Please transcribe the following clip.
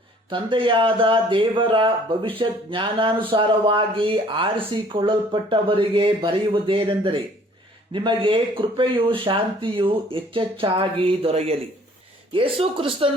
ತಂದೆಯಾದ ದೇವರ ಭವಿಷ್ಯ ಜ್ಞಾನಾನುಸಾರವಾಗಿ ಆರಿಸಿಕೊಳ್ಳಲ್ಪಟ್ಟವರಿಗೆ ಬರೆಯುವುದೇನೆಂದರೆ, ನಿಮಗೆ ಕೃಪೆಯು ಶಾಂತಿಯು ಹೆಚ್ಚೆಚ್ಚಾಗಿ ದೊರೆಯಲಿ. ಯೇಸು ಕ್ರಿಸ್ತನು.